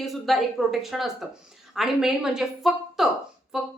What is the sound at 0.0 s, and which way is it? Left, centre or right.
A woman's voice, centre.